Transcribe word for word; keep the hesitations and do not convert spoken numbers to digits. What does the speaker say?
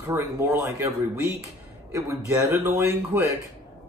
Occurring more like every week, it would get annoying quick.